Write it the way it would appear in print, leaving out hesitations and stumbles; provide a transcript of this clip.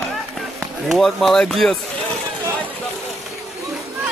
Вот, молодец.